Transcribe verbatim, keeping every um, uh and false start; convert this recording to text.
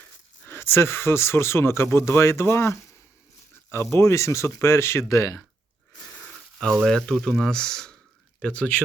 Це з форсунок або два і два, або вісімсот один D. Але тут у нас п'ятсот.